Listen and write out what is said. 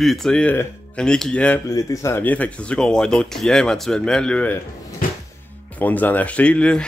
Tu sais, premier client, puis l'été s'en vient, fait que c'est sûr qu'on va avoir d'autres clients éventuellement, là, qui vont nous en acheter, là.